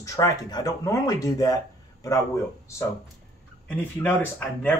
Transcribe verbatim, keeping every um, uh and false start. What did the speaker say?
Subtracting. I don't normally do that, but I will. So, and if you notice, I never